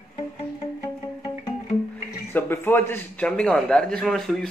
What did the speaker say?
So before just jumping on that, I just want to show you